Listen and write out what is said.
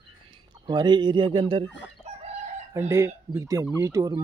हमारे एरिया के अंदर अंडे बिकते हैं, मीट और।